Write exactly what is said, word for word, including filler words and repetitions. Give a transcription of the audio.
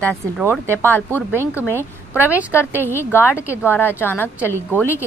तहसील road Depalpur bank में प्रवेश करते ही गार्ड के द्वारा अचानक चली गोली के।